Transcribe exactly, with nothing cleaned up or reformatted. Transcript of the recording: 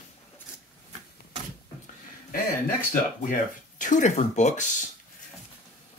And next up, we have two different books.